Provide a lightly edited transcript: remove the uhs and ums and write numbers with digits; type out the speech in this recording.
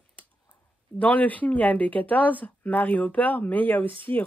Dans le film, il y a MB14, Mary Hopper, mais il y a aussi